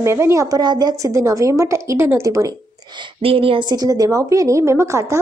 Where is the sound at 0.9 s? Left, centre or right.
Right.